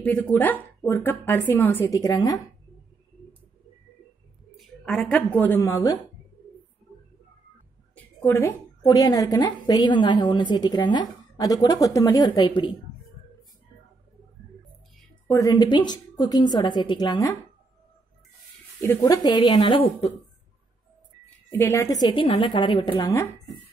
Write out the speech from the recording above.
இப்போ இது கூட ஒரு கப் அரிசி மாவு சேர்த்திக்கிறாங்க. அரை கப் கோதுமை மாவு, கூடவே பொடியாக நறுக்குன பெரிய வெங்காயம் ஒன்று சேர்த்திக்கிறாங்க. அது கூட கொத்தமல்லி ஒரு கைப்பிடி, ஒரு 2 pinch cooking soda சேர்த்திக்கலாங்க. இது கூட தேவையான அளவு உப்பு. இது எல்லாத்தையும் சேர்த்து நல்லா கலரி விட்டுறலாங்க.